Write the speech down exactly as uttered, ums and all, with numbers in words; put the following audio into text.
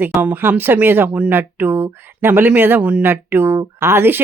హంస మీద ఉన్నట్టు, నెమలి మీద ఉన్నట్టు, ఆదిశ.